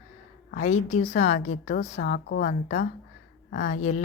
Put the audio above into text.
5 ದಿವಸ ಆಗಿತ್ತು, ಸಾಕು ಅಂತ ಎಲ್ಲ.